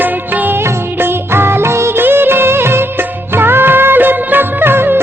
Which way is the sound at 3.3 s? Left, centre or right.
Right.